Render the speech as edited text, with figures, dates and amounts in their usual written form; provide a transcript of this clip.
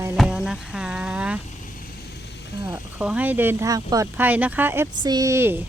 แล้วนะคะ ก็ขอให้เดินทางปลอดภัยนะคะ FC.